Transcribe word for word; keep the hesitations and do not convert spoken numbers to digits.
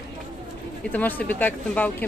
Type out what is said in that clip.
I to możesz sobie tak tym wałkiem.